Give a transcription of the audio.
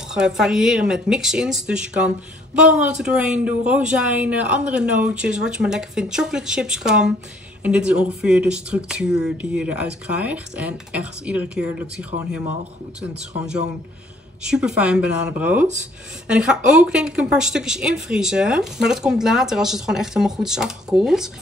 Variëren met mix-ins. Dus je kan walnoten doorheen doen, rozijnen, andere nootjes, wat je maar lekker vindt. Chocolate chips kan. En dit is ongeveer de structuur die je eruit krijgt. En echt iedere keer lukt hij gewoon helemaal goed. En het is gewoon zo'n super fijn bananenbrood. En ik ga ook denk ik een paar stukjes invriezen. Maar dat komt later als het gewoon echt helemaal goed is afgekoeld.